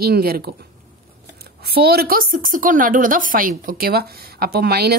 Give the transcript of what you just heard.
இங்க இருக்கும். 4க்கும் 6க்கும் நடுவில் தான் 5. ஓகேவா? அப்போ மைனஸ்.